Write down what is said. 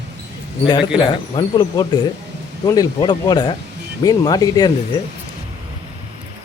இந்த இடத்துல மண்புழு போட்டு தூண்டில் போட போட மீன் மாட்டிக்கிட்டே இருந்தது.